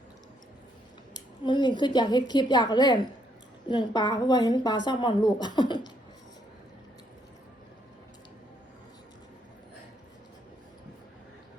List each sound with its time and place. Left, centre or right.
1.1 s a woman's voice: centre